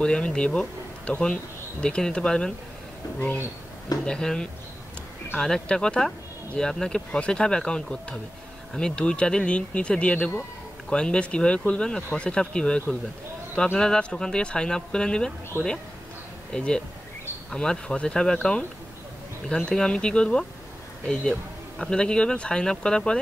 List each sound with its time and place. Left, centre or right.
0.0 s speech: centre
4.0 s speech: centre
15.5 s speech: left
16.5 s speech: centre